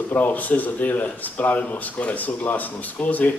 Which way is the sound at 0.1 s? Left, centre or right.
Left.